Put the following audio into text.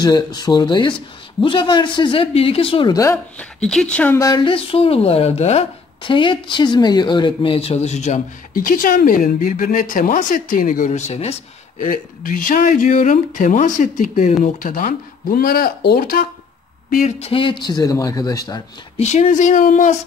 Sorudayız. Bu sefer size bir iki soruda iki çemberli sorularda teğet çizmeyi öğretmeye çalışacağım. İki çemberin birbirine temas ettiğini görürseniz rica ediyorum temas ettikleri noktadan bunlara ortak bir teğet çizelim arkadaşlar. İşinizi inanılmaz.